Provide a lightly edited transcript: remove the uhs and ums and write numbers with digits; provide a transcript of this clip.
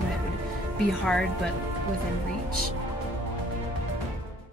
That would be hard but within reach.